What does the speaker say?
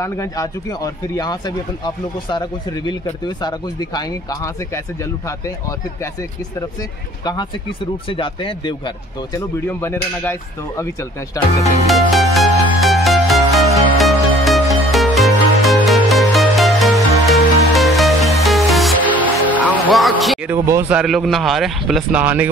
सुल्तानगंज आ चुके हैं और फिर यहाँ से भी अपन आप लोग को सारा कुछ रिवील करते हुए सारा कुछ दिखाएंगे, कहाँ से कैसे जल उठाते हैं और फिर कैसे किस तरफ से कहाँ से किस रूट से जाते हैं देवघर। तो चलो वीडियो में बने रहना गाइस। तो अभी चलते हैं, स्टार्ट करते हैं वीडियो। ये देखो बहुत सारे लोग नहा रहे हैं, प्लस नहाने के।